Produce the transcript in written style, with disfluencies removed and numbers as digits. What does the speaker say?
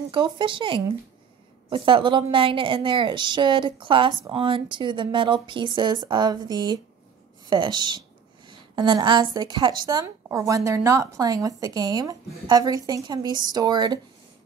Go fishing. With that little magnet in there, it should clasp onto the metal pieces of the fish. And then as they catch them, or when they're not playing with the game, everything can be stored.